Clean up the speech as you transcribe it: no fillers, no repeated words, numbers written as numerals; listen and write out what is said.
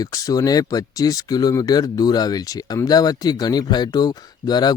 125 kilometre દૂર આવેલ છે. અમદાવાદથી ઘણી ફ્લાઇટો દ્વારા.